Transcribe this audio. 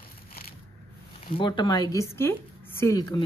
Bottom आएगी इसकी silk में।